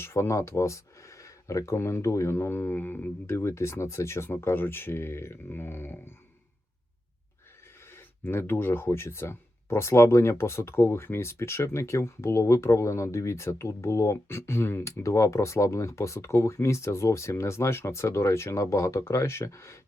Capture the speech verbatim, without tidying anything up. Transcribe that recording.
Фанат вас рекомендую. Ну, дивитись на це, чесно кажучи, ну, не дуже хочеться. Прослаблення посадкових місць підшипників було виправлено. Дивіться, тут було два прослаблених посадкових місця, зовсім незначно. Це, до речі, набагато краще.